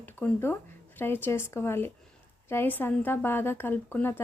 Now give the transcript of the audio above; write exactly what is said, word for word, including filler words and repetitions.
పెట్టుకుంటూ ఫ్రై చేసుకోవాలి. రైస్ అంతా బాగా కలుపుకున్న.